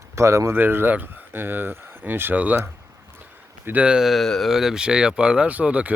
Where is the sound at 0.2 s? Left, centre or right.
Right.